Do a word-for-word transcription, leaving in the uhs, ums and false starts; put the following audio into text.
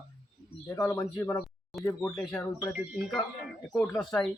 దేకాలో మంచి మనకు బీజేపీ ఓట్లు వేశారు. ఇప్పుడైతే ఇంకా ఎక్కువ ఓట్లు వస్తాయి.